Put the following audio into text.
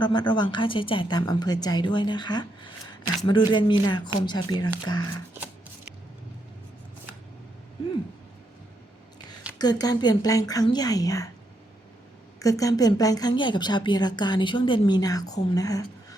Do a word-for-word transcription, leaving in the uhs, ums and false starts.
ระมัดระวังค่าใช้จ่ายตามอำเภอใจด้วยนะคะ ะมาดูเดือนมีนาคมชาวปีระกา เกิดการเปลี่ยนแปลงครั้งใหญ่ค่ะ เกิดการเปลี่ยนแปลงครั้งใหญ่กับชาวปีระกาในช่วงเดือนมีนาคมนะคะ